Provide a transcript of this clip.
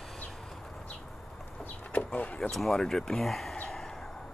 Oh, we got some water dripping here.